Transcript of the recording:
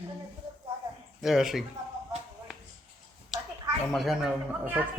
એ હસી આમાં છે ને.